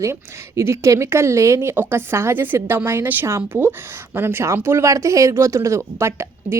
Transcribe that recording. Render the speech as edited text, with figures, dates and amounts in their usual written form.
ఇది కెమికల్ లేని ఒక సహజ సిద్ధమైన షాంపూ. మనం షాంపూలు వాడితే హెయిర్ గ్రోత్ ఉండదు, బట్.